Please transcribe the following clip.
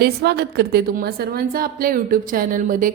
स्वागत करते तुम्हा सर्वांचं आपल्या यूट्यूब चॅनलमध्ये.